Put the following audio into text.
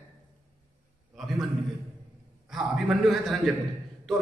अभिमन्यु है, हाँ अभिमन्यु है धनंजय पुत्र। तो।